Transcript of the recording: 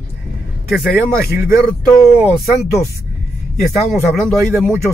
Que se llama Gilberto Santos. Y estábamos hablando ahí de muchos.